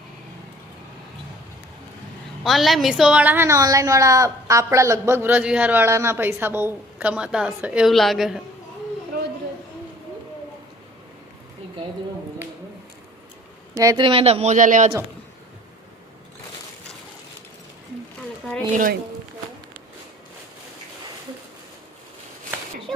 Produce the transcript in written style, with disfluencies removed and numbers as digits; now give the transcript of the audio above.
Online Meesho વાળા હે ને, ઓનલાઈન વાળા આપણા લગભગ વ્રજ વિહાર વાળાના પૈસા બહુ કમાતા હશે એવું લાગે છે. રોજ રોજ. ગાયત્રી મેડમ, મોજા લેવા જો. હિરોઈન.